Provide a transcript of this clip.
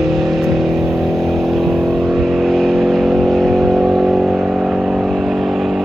(no speech)